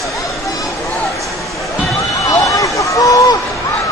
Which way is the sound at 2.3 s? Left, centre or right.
Left.